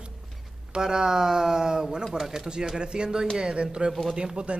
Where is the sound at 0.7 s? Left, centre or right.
Centre.